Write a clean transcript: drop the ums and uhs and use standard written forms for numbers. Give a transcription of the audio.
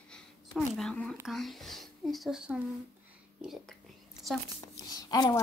Sorry about that, guys. It's just some music. So, anyway.